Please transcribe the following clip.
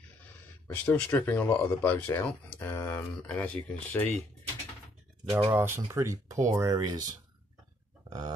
We're still stripping a lot of the boat out, and as you can see, there are some pretty poor areas.